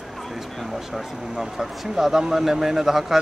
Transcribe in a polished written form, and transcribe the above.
Facebook'un başarısı bundan farklı. Şimdi adamların emeğine de hakaret.